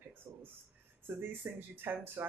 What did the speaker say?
Pixels. So these things you tend to